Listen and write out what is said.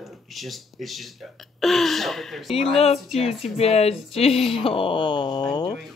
It's just. He loved you, Sebastian. Oh.